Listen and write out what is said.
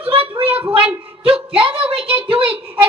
What we have won. Together we can do it.